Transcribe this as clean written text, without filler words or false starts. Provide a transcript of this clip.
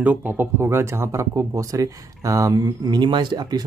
Window popup होगा जहां पर आपको बहुत सारे मिनिमाइज्ड एप्लीकेशन।